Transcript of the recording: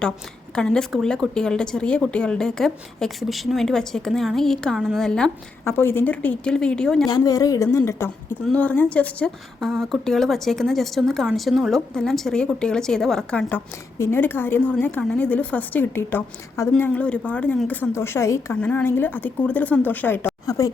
കണ്ണന്റെ സ്കൂളിലെ കുട്ടികളുടെ, ചെറിയ കുട്ടികളുടെയൊക്കെ എക്സിബിഷന് വേണ്ടി വച്ചേക്കുന്നതാണ് ഈ കാണുന്നതെല്ലാം. അപ്പോൾ ഇതിന്റെ ഒരു ഡീറ്റെയിൽ വീഡിയോ ഞാൻ വേറെ ഇടുന്നുണ്ട് കേട്ടോ. ഇതെന്ന് പറഞ്ഞാൽ ജസ്റ്റ് കുട്ടികൾ വച്ചേക്കുന്ന ജസ്റ്റ് ഒന്ന് കാണിച്ചെന്നുള്ളൂ. ഇതെല്ലാം ചെറിയ കുട്ടികൾ ചെയ്ത വർക്കാണ് കേട്ടോ. പിന്നെ ഒരു കാര്യം എന്ന് പറഞ്ഞാൽ കണ്ണന് ഇതിൽ ഫസ്റ്റ് കിട്ടി കേട്ടോ. അതും ഞങ്ങൾ ഒരുപാട് ഞങ്ങൾക്ക് സന്തോഷമായി. കണ്ണനാണെങ്കിൽ അതിൽ കൂടുതൽ സന്തോഷമായിട്ടോ. അപ്പോൾ.